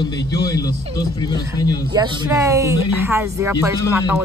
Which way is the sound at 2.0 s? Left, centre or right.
Centre.